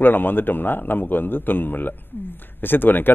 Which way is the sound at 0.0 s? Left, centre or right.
Left.